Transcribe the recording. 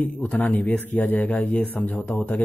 उतना निवेश किया जाएगा। ये समझौता होता है।